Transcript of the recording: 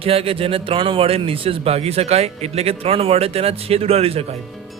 કે જેને 3 વડે નિશેષ ભાગી શકાય, એટલે કે 3 વડે તેના છેદ ઉડાડી શકાય.